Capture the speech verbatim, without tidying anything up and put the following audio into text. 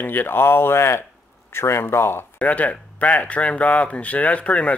And get all that trimmed off. I got that fat trimmed off, and you see that's pretty much